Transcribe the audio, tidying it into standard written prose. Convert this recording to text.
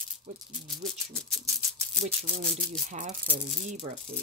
Which rune do you have for Libra, please?